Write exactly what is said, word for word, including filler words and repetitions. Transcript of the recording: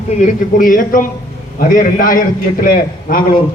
இருக்கக்கூடிய இயக்கம். அதே ரெண்டாயிரத்தி எட்டுல நாங்கள் ஒரு.